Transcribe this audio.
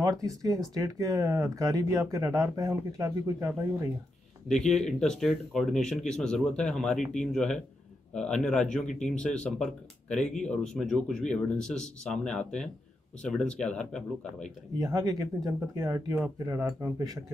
North east के state के अधिकारी भी आपके रडार पे हैं, उनके खिलाफ भी कोई कार्रवाई हो रही है? देखिए, इंटरस्टेट कोऑर्डिनेशन की इसमें ज़रूरत है। हमारी टीम जो है अन्य राज्यों की टीम से संपर्क करेगी और उसमें जो कुछ भी एविडेंसेस सामने आते हैं उस एविडेंस के आधार पर हम लोग कार्रवाई करेंगे। यहाँ के कितने जनपद के आरटीओ आपके रडार पे, उन पर शक?